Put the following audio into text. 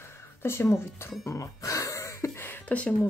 To się mówi trudno. To się mówi.